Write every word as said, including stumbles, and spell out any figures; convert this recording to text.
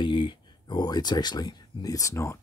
Or it's actually, it's not.